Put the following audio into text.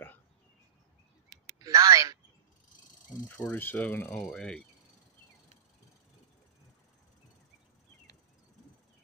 9. 147.08.